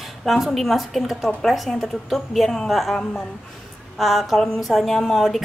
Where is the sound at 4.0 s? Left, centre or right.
Centre.